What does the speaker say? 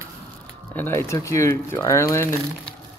And I took you to Ireland and.